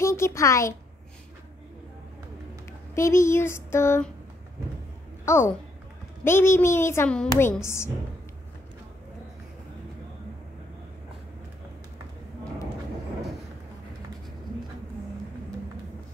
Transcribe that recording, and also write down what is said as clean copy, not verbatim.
Pinkie Pie. Baby used the... Oh, Baby Mimi some wings.